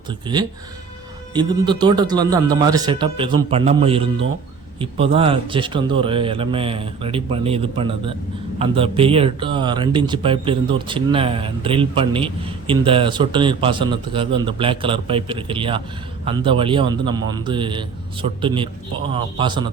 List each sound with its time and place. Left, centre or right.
0.1 s speech: centre